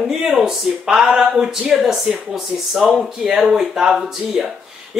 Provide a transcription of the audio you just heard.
Reuniram-se para o dia da circuncisão, que era o oitavo dia.